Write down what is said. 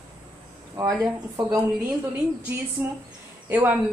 Olha, um fogão lindo, lindíssimo. Eu amei.